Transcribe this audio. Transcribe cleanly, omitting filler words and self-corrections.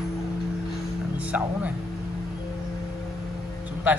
26 này. Chúng ta.